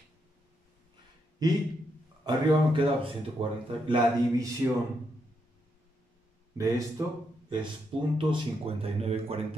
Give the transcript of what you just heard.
Y arriba me queda 140. La división de esto es 0.5940.